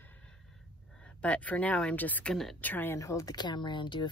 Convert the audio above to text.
But for now, I'm just gonna try and hold the camera and do a